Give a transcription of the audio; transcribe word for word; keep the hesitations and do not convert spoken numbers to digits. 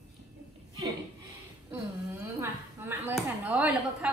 អឺមកម៉ាក់មើលសិនអូយល្បើខ។